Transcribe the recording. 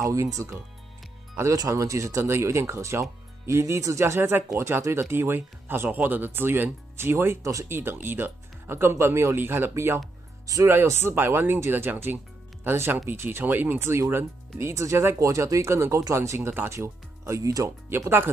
奥运资格。这个传闻其实真的有一点可笑。以李梓嘉现在在国家队的地位，他所获得的资源、机会都是一等一的，根本没有离开的必要。虽然有400万令吉的奖金，但是相比起成为一名自由人，李梓嘉在国家队更能够专心的打球，而羽总也不大可。